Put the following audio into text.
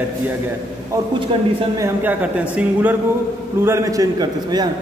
किया गया है। और कुछ कंडीशन में हम क्या करते हैं, सिंगुलर को प्लूरल में चेंज करते हैं, समझा।